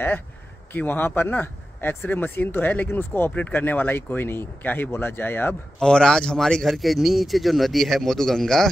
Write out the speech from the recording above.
है कि वहाँ पर ना x ray machine तो है लेकिन उसको ऑपरेट करने वाला ही कोई नहीं, क्या ही बोला जाए अब। और आज हमारे घर के नीचे जो नदी है मधुगंगा,